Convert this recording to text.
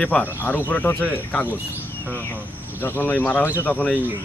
Paper আর উপরেটা হচ্ছে কাগজ। যখন ওই মারা হয়েছে তখন এই।